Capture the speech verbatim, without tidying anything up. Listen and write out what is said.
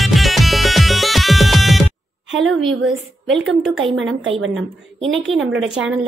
Hello viewers, welcome to Kaimanam Kaivannam. இன்றைக்கி நம்மளோட சேனலில்.